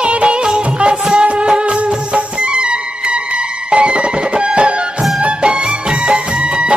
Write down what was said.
कसम।